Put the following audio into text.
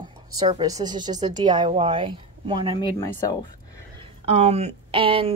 surface. This is just a DIY one I made myself. And